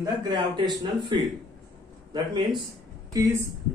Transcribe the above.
The gravitational field. That means it is